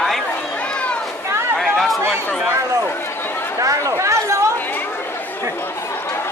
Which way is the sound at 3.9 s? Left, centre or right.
Right.